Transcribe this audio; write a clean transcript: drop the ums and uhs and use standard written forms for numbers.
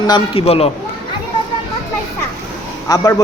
নাম কি বলো? আবার।